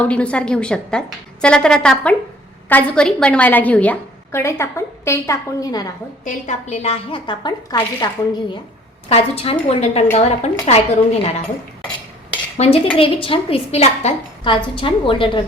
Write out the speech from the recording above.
आवडीनुसार घेऊ शकतात. चला तर आता आपण काजू करी बनवायला घेऊया. कढईत आपण तेल टाकून घेणार आहोत. तेल तापलेलं आहे, आता आपण काजू टाकून घेऊया. काजू छान गोल्डन रंगावर आपण फ्राय करून घेणार आहोत, म्हणजे ते ग्रेव्ही छान क्रिस्पी लागतात. काजू छान गोल्डन.